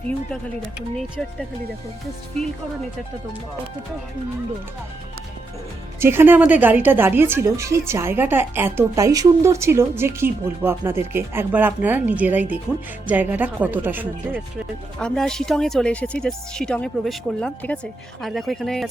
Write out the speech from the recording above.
ভিউটা খালি দেখো, নেচারটা খালি দেখো, জাস্ট ফিল করো নেচারটা তোমরা, কতটা সুন্দর। যেখানে আমাদের গাড়িটা দাঁড়িয়েছিল সেই জায়গাটা এতটাই সুন্দর ছিল যে কি বলবো আপনাদেরকে, একবার আপনারা নিজেরাই দেখুন জায়গাটা কতটা সুন্দর। আমরা সিটংয়ে চলে এসেছি, জাস্ট সিটংয়ে প্রবেশ করলাম, ঠিক আছে। আর দেখো এখানে।